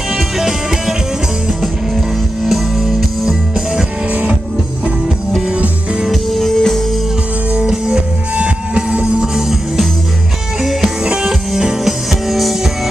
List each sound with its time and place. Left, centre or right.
0.1 s music: centre
2.4 s music: centre
4.1 s music: right
6.3 s music: centre
7.5 s music: centre